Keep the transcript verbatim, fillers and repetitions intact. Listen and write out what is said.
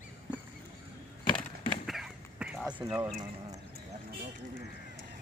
காசு இருந்தால் வரணும். இரநூறுவா கொடுக்கணும்.